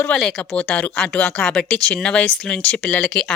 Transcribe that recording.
ఓర్వలేకపోతారు. కాబట్టి చిన్న వయసు నుంచి పిల్లలకి.